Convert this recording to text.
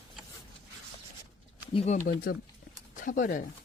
이거 먼저 쳐버려요.